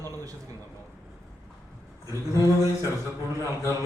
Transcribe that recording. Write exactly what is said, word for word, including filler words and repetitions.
എന്നുള്ളത് വിശ്വസിക്കുന്നുണ്ടോ? എനിക്ക് തോന്നുന്നത് ഈ സെൻസർ ബോർഡിലെ ആൾക്കാരിൽ.